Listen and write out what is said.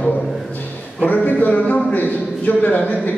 Con respecto a los nombres, yo claramente